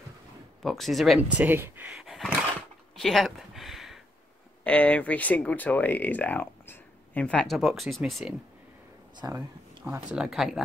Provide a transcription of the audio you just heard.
Boxes are empty. Yep. Every single toy is out. In fact, our box is missing. So I'll have to locate that.